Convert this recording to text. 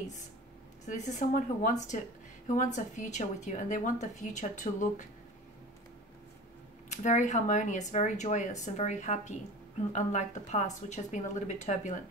So this is someone who wants a future with you, and they want the future to look very harmonious, very joyous, and very happy, unlike the past, which has been a little bit turbulent.